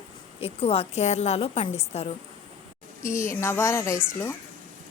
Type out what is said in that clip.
ఎక్కువ కేరళలో పండిస్తారు. ఈ నవారా రైస్లో.